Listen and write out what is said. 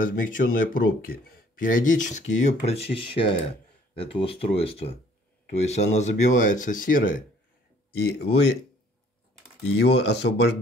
Размягченной пробки, периодически ее прочищая, это устройство. То есть она забивается серой, и вы ее освобождаете.